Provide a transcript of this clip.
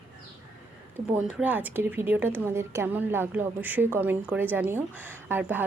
তো বন্ধুরা, আজকের ভিডিওটা তোমাদের কেমন লাগলো অবশ্যই কমেন্ট করে জানিও। আর ভালো।